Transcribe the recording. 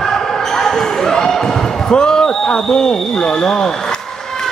Faute. Ah bon, ouh là là.